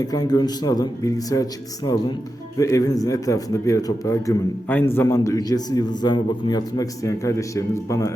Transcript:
Ekran görüntüsünü alın, bilgisayar çıktısını alın ve evinizin etrafında bir yere toprağa gömün. Aynı zamanda ücretsiz yıldızlama bakımı yaptırmak isteyen kardeşlerimiz bana